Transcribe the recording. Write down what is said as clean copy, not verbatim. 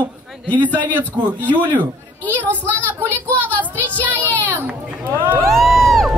Елисаветскую Юлию и Руслана Куликова встречаем!